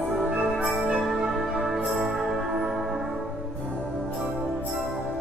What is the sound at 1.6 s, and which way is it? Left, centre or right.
Music, centre.